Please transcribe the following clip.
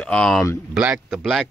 The black